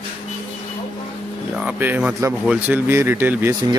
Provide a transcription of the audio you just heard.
यहाँ पे मतलब होलसेल भी है, रिटेल भी है, सिंगल।